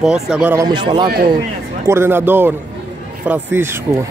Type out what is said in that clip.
Posse. Agora vamos falar com o coordenador Francisco.